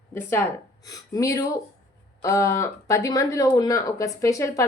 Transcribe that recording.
The star. మీరు 10 మందిలో ఉన్న ఒక స్పెషల్.